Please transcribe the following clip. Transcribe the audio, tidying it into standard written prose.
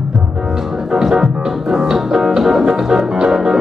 (no speech)